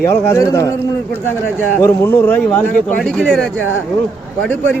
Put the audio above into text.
எவ்வளோ காசு கொடுத்தாங்க? 300 300 கொடுத்தாங்க ராஜா. ஒரு 300 ரூபாய்க்கு வாழ்க்கையை படிக்கல ராஜா, படிப்பறிவு.